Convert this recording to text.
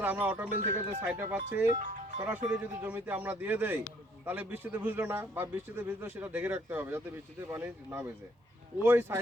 আমরা অটোমিল থেকে যে ছাইটা পাচ্ছি সরাসরি যদি জমিতে আমরা দিয়ে দেই তাহলে বৃষ্টিতে ভিজলো না, বা বৃষ্টিতে ভিজলো সেটা ঢেকে রাখতে হবে যাতে বৃষ্টিতে পানি না ভেজে। ওই।